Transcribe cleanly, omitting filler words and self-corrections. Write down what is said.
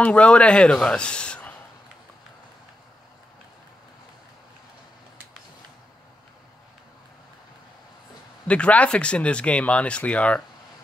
Road ahead of us. The graphics in this game, honestly, are